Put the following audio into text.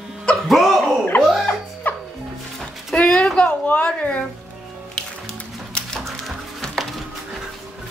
Bro, what? You just got water.